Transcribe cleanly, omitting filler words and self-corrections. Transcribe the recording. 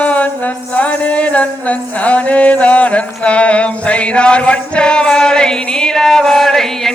நன்னானே நன்னானே நானன்னாம். செய்தார் வச்சவாளை நீலவாளை.